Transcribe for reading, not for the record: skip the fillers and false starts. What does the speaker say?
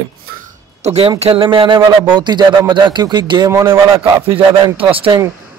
तो गेम खेलने में आने वाला बहुत ही ज़्यादा मज़ा, क्योंकि गेम होने वाला काफ़ी ज़्यादा इंटरेस्टिंग।